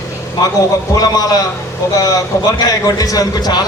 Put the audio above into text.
మాకు ఒక పూలమాల, ఒక కొబ్బరికాయ కొట్టించినందుకు చాలా.